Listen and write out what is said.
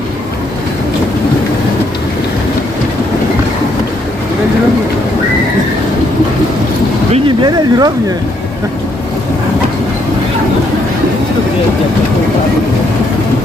Vidím, jedeš rovně.